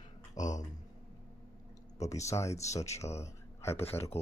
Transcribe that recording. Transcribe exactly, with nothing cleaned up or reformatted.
Um, but besides such a hypothetical